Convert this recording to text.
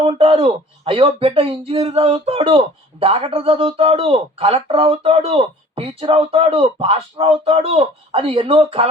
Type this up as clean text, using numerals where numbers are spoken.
ఉంటారు. అయ్యో బిడ్డ ఇంజనీర్ చదువుతాడు, డాక్టర్ చదువుతాడు, కలెక్టర్ అవుతాడు, టీచర్ అవుతాడు, పాస్టర్ అవుతాడు అని ఎన్నో కల.